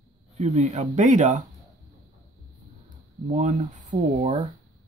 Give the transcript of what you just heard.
Excuse me, a beta 1,4.